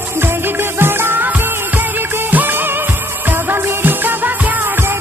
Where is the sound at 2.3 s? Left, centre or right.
Right.